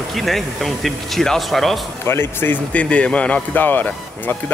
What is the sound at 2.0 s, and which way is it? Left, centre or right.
Speech, left.